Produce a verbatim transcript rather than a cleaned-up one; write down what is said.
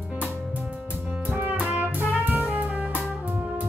(no speech)